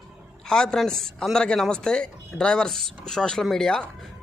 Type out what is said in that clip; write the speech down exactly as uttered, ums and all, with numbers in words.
Hi friends, అందరికీ నమస్తే. Drivers social media.